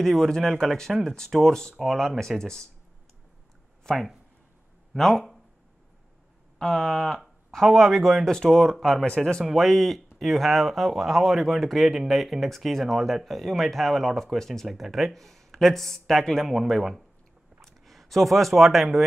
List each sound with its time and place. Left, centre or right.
0.0 s speech: centre
3.9 s speech: centre
6.6 s speech: centre
8.3 s speech: centre
9.4 s speech: centre